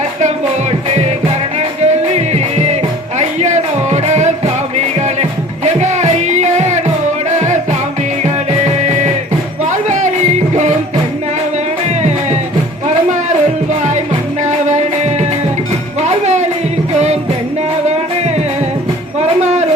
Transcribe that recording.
சத்தம் போட்டு சரணம் சொல்லி ஐயனோட சாமிகளே, எங்க ஐயனோட சாமிகளே. வாழ்வழிக்கும் தென்னவனே, பரமருள்வாய் மன்னவனே. வாழ்வழிக்கும் தென்னவனே, பரமருள்.